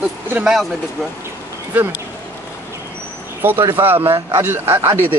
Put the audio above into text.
Look at the miles on that bitch, bro. You feel me? 435, man. I did that.